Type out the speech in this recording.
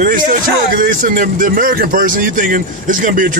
They set you up because they send the American person. You thinking it's gonna be a